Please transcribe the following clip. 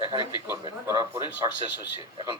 এখানে ক্লিক করবেন, করার পরে সাকসেস হয়েছে। এখন।